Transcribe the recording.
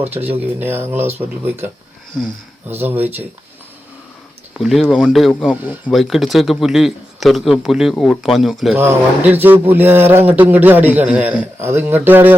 ടോർച്ചടിച്ച് നോക്കി. പിന്നെ ഞങ്ങൾ ഹോസ്പിറ്റലിൽ പോയിക്കാം. അത് സംഭവിച്ച്. പുലി വണ്ടി ബൈക്ക് ഇടിച്ചേക്ക് പുലി പാഞ്ഞു അല്ലേ? ആ, വണ്ടി ഇടിച്ച് പുലി നേരെ അങ്ങോട്ടും ഇങ്ങോട്ട് ചാടിക്കാണ് നേരെ. അത് ഇങ്ങോട്ട് ചാടി.